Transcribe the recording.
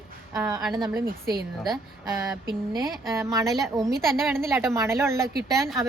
ആണ് നമ്മൾ മിക്സ് ചെയ്യുന്നത്. പിന്നെ മണൽ ഉമ്മി തന്നെ വേണമെന്നില്ല കേട്ടോ, മണലുള്ള കിട്ടാൻ.